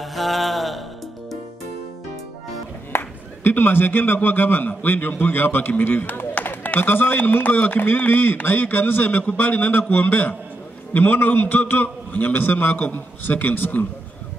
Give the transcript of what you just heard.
Didmus akienda kuwa gavana, wewe ndio mbunge hapa Kimilili. Na kwa sababu hii ni Mungu wa Kimilili hii, na hii kanisa imekubali naenda kuombea. Nimeona huyu mtoto mwenye amesema ako second school.